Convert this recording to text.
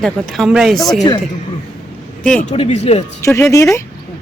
দেখো আমরা এসেছি খেতে। দে। চটি পিছলে যাচ্ছে। চটিটা দিয়ে দে।